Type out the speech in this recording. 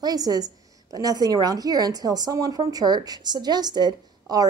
Places, but nothing around here until someone from church suggested